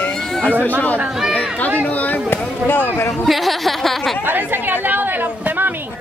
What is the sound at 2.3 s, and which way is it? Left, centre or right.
Speech, left.